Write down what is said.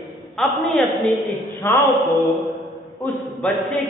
अपनी अपनी इच्छाओं को उस बच्चे।